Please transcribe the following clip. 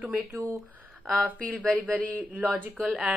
To make you feel very, very logical.